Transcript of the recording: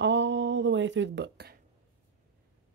All the way through the book.